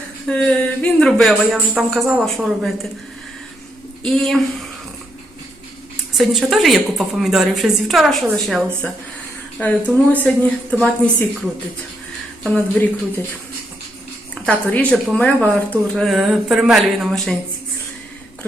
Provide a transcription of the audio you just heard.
Він робив, а я вже там казала, що робити. І сьогодні ще теж є купа помідорів, ще зі вчора що лишилося. Тому сьогодні томатний сік крутить. Там на дворі крутять. Тато ріже, помив, а Артур перемелює на машинці.